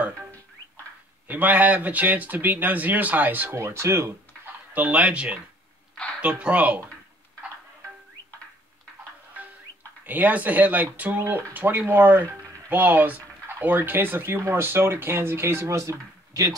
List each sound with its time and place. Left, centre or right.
1.2 s speech: right
3.5 s speech: right
4.7 s speech: right
10.0 s speech: right